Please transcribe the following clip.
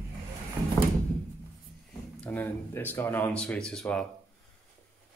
And then it's got an ensuite as well.